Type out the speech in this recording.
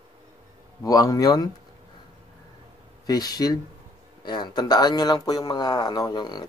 Buangmyeon, face shield. Ayan, tandaan nyo lang po yung mga ano, yung